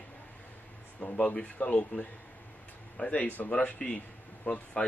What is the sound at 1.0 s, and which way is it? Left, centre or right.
Speech, left.